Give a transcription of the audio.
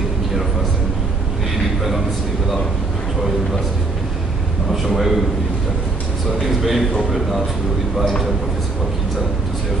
Taking care of us, and really, quite honestly, without Victoria University, I'm not sure where we would be. So I think it's very appropriate now to invite Professor Kwakita to say a